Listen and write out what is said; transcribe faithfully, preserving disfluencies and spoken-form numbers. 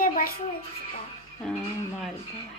Большой. Майли, давай.